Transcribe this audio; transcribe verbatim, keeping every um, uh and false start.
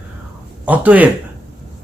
অতএব।